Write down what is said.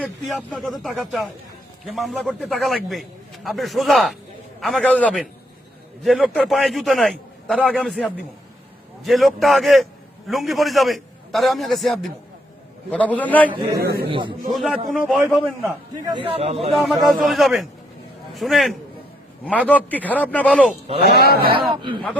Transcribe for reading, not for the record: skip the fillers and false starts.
ব্যক্তি আপনার কাছে টাকা চায় যে মামলা করতে টাকা লাগবে, আপনি সোজা আমার কাছে যাবেন। যে লোকটার পায়ে জুতো নাই তারা আগে আমি সিয়াপ দিব, যে লোকটা আগে লুঙ্গি পরে যাবে তারা আমি আগে সিয়াপ দিব। কথা বুঝেন নাই? সোজা কোনো ভয় পাবেন না, সোজা আমার কাছে চলে যাবেন। শুনেন, মাদক কি খারাপ না ভালো? মাদক।